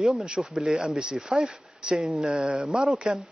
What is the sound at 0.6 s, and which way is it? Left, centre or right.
A man's voice, centre.